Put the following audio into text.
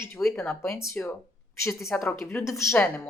Вийти на пенсію в 60 років. Люди вже не